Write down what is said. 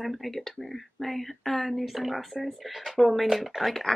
I get to wear my new sunglasses. Well, my new, like,